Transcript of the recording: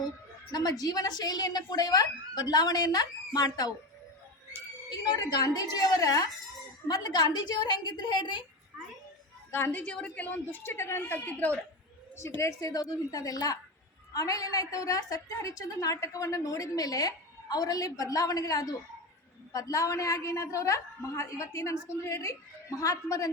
ನಮ್ಮ ಜೀವನ ಶೈಲಿಯನ್ನ ಕೂಡ ಇವ ಬದಲಾವಣೆಯನ್ನ ಮಾಡ್ತಾವು. ಈಗ ನೋಡ್ರಿ, ಗಾಂಧೀಜಿಯವರ ಮೊದ್ಲು ಗಾಂಧೀಜಿಯವ್ರು ಹೆಂಗಿದ್ರು ಹೇಳ್ರಿ? ಗಾಂಧೀಜಿಯವರು ಕೆಲವೊಂದು ದುಶ್ಚಟಗಳನ್ನ ಕಲ್ತಿದ್ರು ಅವ್ರು, ಸಿಗರೇಟ್ ಸೇದೋದು ಇಂಥದ್ದೆಲ್ಲ. ಆಮೇಲೆ ಏನಾಯ್ತು, ಅವ್ರ ಸತ್ಯ ಹರಿಶ್ಚಂದ್ರ ನಾಟಕವನ್ನ ನೋಡಿದ ಮೇಲೆ ಅವರಲ್ಲಿ ಬದಲಾವಣೆಗಳಾದವು. ಬದಲಾವಣೆ ಆಗಿ ಏನಾದ್ರು ಅವ್ರ ಇವತ್ತೇನು ಅನ್ಸ್ಕೊಂಡ್ರು ಹೇಳ್ರಿ, ಮಹಾತ್ಮರ.